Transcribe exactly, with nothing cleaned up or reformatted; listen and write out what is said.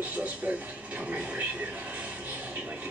Suspect. Tell me where she is. I'd like to.